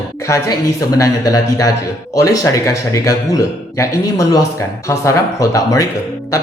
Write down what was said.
Kajian ini sebenarnya telah ditaja oleh syarikat-syarikat gula yang ingin meluaskan pasaran produk mereka.